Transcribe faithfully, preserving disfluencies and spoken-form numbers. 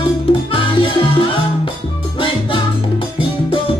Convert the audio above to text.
Mayela no está. Quinto.